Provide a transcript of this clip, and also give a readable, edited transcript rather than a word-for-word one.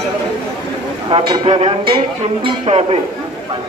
कृपया ध्यान दें, इंदु चौबे।